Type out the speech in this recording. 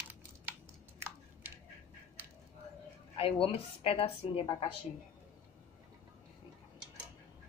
Aí eu amo esses pedacinhos de abacaxi.